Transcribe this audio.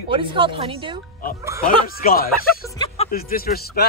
What is it called? Honeydew? Butterscotch. There's disrespect.